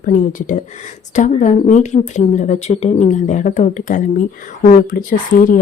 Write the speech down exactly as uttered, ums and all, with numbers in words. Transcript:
பண்ணி வச்சுட்டு ஸ்டவ்வை மீடியம் ஃப்ளேமில் வச்சுட்டு நீங்கள் அந்த இடத்த விட்டு கிளம்பி உங்களுக்கு பிடிச்ச சீரியல்.